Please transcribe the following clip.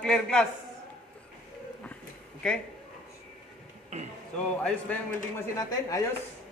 Clear glass. Okay? So, ayos ba yung welding machine natin? Ayos?